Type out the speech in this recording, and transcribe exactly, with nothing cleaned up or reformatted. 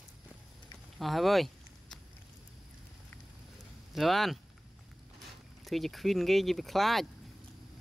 អស់ហើយវើយលវ៉ានធ្វើជា queen គេយីไปខ្លាច។